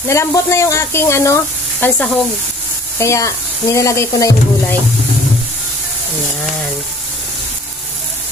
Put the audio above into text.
Nalambot na yung aking pansahog. Kaya nilalagay ko na yung gulay. Ayan.